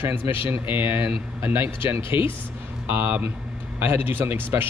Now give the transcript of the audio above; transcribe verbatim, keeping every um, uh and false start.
Transmission and a ninth gen case. Um, I had to do something special.